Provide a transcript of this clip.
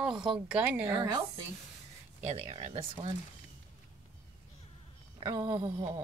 Oh, goodness. They're healthy. Yeah, they are. This one. Oh.